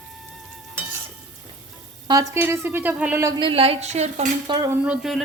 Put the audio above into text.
আজকের রেসিপিটা ভালো লাগলে like, share, comment করার অনুরোধ রইল।